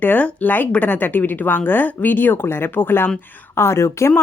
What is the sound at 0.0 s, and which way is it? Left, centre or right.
Speech, left.